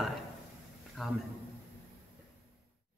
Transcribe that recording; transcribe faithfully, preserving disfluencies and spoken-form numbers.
Amen.